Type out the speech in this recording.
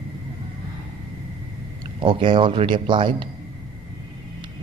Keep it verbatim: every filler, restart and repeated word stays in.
Okay, I already applied.